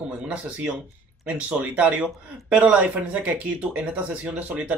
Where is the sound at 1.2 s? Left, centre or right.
Centre.